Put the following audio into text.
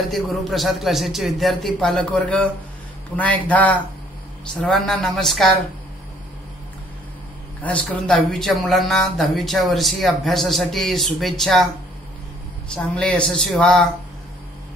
गुरुप्रसाद क्लासेसचे विद्यार्थी, पालकवर्ग, पुन्हा एकदा सर्वांना नमस्कार. खास करून दहावीच्या मुलांना दहावीच्या वर्षी अभ्यासासाठी शुभेच्छा. चांगले यशस्वी व्हा.